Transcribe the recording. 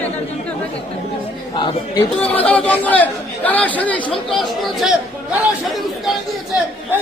11 জনকে আমরা গ্রেপ্তার করেছি। আদালত অঙ্গনে কারা সেদিন সন্ত্রাস করেছে, কারা সেদিন উস্কানি দিয়েছে।